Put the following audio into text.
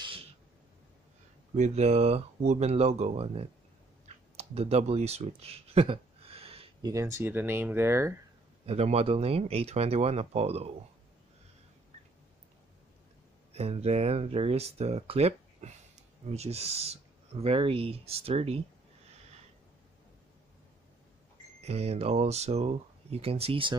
With the Wuben logo on it, the W switch. You can see the name there, the model name, A21 Apollo. And then there is the clip, which is very sturdy. And also you can see some